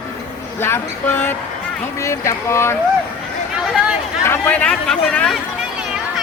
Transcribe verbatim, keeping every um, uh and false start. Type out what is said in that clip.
อย่าเพิ่งเปิด น้องบีมจับก่อน กำไว้นะกำไว้นะ